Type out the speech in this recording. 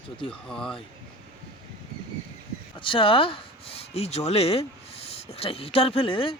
যদি হয়। আচ্ছা, এই জলে একটা হিটার ফেলে।